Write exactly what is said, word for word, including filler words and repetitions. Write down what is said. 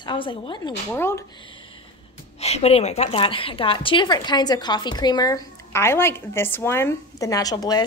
I was like, what in the world? But anyway, I got that. I got two different kinds of coffee creamer. I like this one, the Natural Bliss.